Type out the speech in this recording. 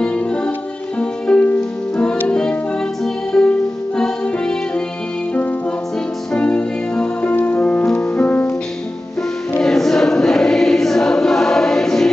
Know the name, but if I did, well, really, what's it to ya? It's a blaze of light.